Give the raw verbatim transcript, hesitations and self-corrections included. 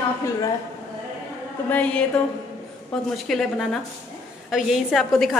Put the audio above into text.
आप हिल रहा है, तो मैं ये तो बहुत मुश्किल है बनाना। अब यहीं से आपको दिखा।